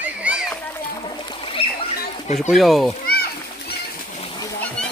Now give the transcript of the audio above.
Puyo puyo.